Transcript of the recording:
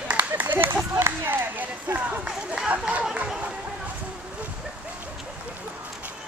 Jede sám.